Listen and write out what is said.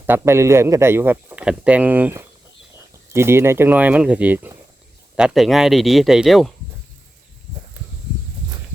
ตัดไปเรื่อยๆมันก็ได้อยู่ครับคันแต่ง ดีๆในจังน้อยมันก็สิ ตัดได้ง่ายได้ดีได้เร็ว